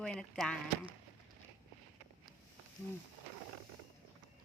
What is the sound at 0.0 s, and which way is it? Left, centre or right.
Speech, centre.